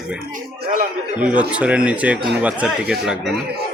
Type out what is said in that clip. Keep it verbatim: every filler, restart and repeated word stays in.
দুই বছরের নিচে কোনো বাচ্চার টিকিট লাগবে না।